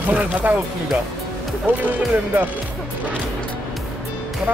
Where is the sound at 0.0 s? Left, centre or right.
Right.